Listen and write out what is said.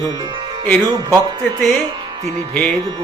হল। এরূপ ভক্তেতে তিনি ভেদ।